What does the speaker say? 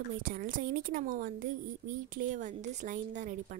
My channel. So இன்றைக்கி நம்ம வந்து வீட்டிலேயே வந்து ஸ்லைம் தான் ரெடி பண்ண.